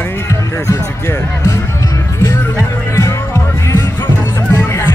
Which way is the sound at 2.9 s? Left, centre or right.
Left.